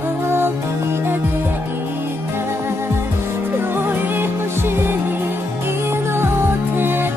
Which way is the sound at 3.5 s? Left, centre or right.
Right.